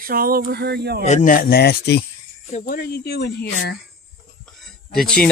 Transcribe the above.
All over her yard. Isn't that nasty? So what are you doing here? Did she